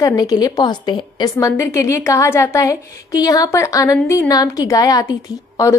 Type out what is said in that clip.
करने के लिए पहुंचते हैं। इस मंदिर के लिए कहा जाता है कि यहाँ पर आनंदी नाम की गाय आती थी और।